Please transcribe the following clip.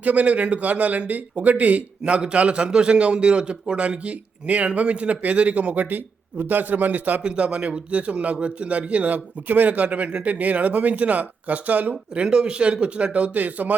ముఖ్యమైన రెండు కారణాలండి. ఒకటి, నాకు చాలా సంతోషంగా ఉంది ఈరోజు చెప్పుకోవడానికి. నేను అనుభవించిన పేదరికం ఒకటి, వృద్ధాశ్రమాన్ని స్థాపిద్దామనే ఉద్దేశం నాకు వచ్చిన దానికి నాకు ముఖ్యమైన కారణం ఏంటంటే నేను అనుభవించిన కష్టాలు. రెండో విషయానికి వచ్చినట్టు అయితే.